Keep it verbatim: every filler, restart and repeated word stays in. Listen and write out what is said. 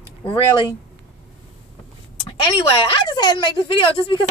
Really? Anyway, I just had to make this video just because